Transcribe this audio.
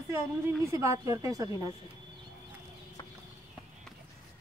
अरुण सिंह जी से बात करते हैं सबीना से।